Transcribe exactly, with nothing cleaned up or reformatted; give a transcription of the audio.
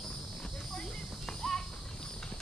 Your horse's teeth actually.